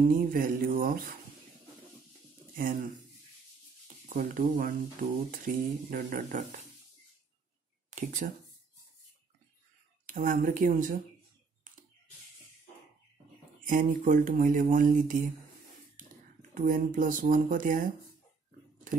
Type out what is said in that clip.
Any value of n equal to 1 2 3 dot dot dot. ठिक छ। अब हाम्रो के हुन्छ, n equal to मैले 1 लिदिएँ, 2n plus 1 कति आयो?